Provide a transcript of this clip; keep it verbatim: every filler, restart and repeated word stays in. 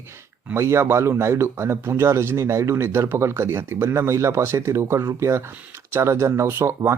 મૈયા બાલુ નાયડુ અને પૂંજા રજની નાયડુની ધરપકડ કરી હતી. બંને મહિલા પાસેથી રોકડ રૂપિયા ચાર હજાર નવસો.